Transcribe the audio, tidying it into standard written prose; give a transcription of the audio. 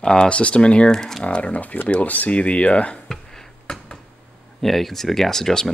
system in here. I don't know if you'll be able to see the, yeah, you can see the gas adjustment.